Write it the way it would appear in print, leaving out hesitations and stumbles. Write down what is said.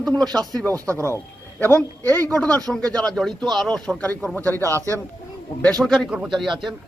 দৃষ্টান্তমূলক শাস্তির ব্যবস্থা করা হোক এবং এই ঘটনার সঙ্গে যারা জড়িত আরও সরকারি কর্মচারীরা আছেন, বেসরকারি কর্মচারী আছেন।